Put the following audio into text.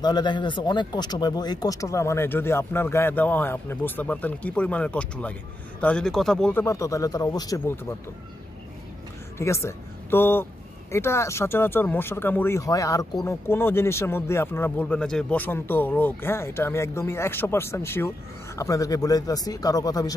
তাহলে দেখা গেছে অনেক কষ্ট পাবো। এই কষ্টটা মানে যদি আপনার গায়ে দেওয়া হয় আপনি বুঝতে পারতেন কি পরিমাণের কষ্ট লাগে। তারা যদি কথা বলতে পারতো তাহলে তারা অবশ্যই বলতে পারতো, ঠিক আছে। তো এটা সচরাচর মশার কামড়েই হয়, আর কোনো কোনো জিনিসের মধ্যে আপনারা বলবেন না যে বসন্ত রোগ। হ্যাঁ, এটা আমি একদমই 100% শিওর আপনাদেরকে বলে দিতেছি, কারো কথা বিশ্বাস।